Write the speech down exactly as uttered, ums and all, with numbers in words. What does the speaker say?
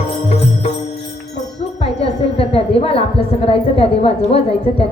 मग सुख पाहिजे असेल तर त्या देवाला आपलंसं करायचं, त्या देवाजवळ जायचं, त्या.